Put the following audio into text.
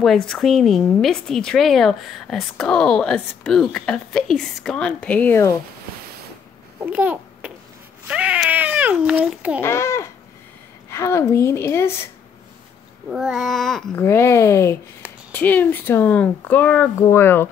Cobwebs cleaning, misty trail, a skull, a spook, a face gone pale. Halloween is gray. Tombstone, gargoyle.